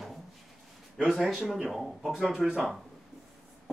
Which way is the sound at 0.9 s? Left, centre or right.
Centre.